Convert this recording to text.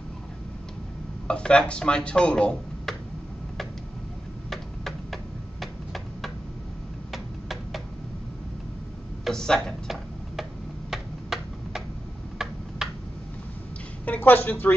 Affects my total the second time. And in question 3,